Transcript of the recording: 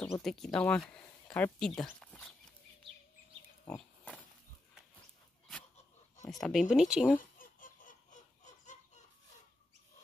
Então vou ter que dar uma carpida. Ó. Mas tá bem bonitinho.